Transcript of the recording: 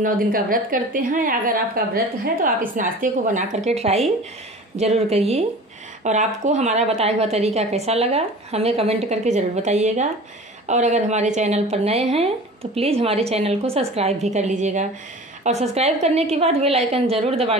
9 दिन का व्रत करते हैं, अगर आपका व्रत है तो आप इस नाश्ते को बना करके ट्राई ज़रूर करिए। और आपको हमारा बताया हुआ तरीका कैसा लगा हमें कमेंट करके ज़रूर बताइएगा। और अगर हमारे चैनल पर नए हैं तो प्लीज़ हमारे चैनल को सब्सक्राइब भी कर लीजिएगा और सब्सक्राइब करने के बाद बेल आइकन ज़रूर दबा।